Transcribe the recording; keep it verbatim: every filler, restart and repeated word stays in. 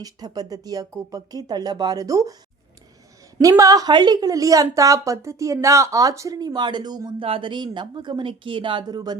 ನಿಷ್ಠ ಪದ್ಧತಿಯ ಕೂಪಕ್ಕೆ ತಳ್ಳಬಾರದು. ನಿಮ್ಮ ಹಳ್ಳಿಗಳಲ್ಲಿ ಅಂತ ಪದ್ಧತಿಯನ್ನ ಆಚರಣೆ ಮಾಡಲು ಮುಂದಾದರೆ ನಮ್ಮ ಗಮನಕ್ಕೆ ಏನಾದರೂ ಬಂದ.